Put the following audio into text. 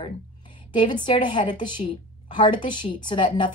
David stared ahead at the sheet, hard at the sheet, so that nothing